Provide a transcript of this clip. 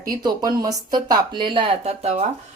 तो पण मस्त तापलेला आहे आता तवा.